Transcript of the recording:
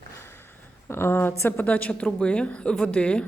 Це подача труби води.